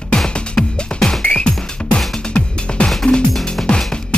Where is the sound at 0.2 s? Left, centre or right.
Centre.